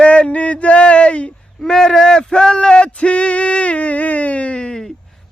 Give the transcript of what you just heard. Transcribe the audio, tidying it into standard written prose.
নিজেই মেরে ফেলেছি।